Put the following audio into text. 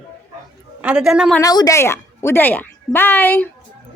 आता त्यांना म्हणा उद्या या, उद्या या. बाय.